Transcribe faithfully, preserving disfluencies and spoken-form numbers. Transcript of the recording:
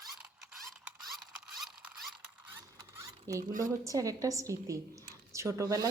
এগুলো হচ্ছে এক একটা স্মৃতি ছোটোবেলায়।